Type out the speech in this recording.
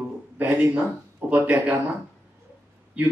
भ्यालीमा, उपत्यकामा।